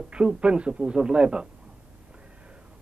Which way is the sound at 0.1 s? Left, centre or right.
Right.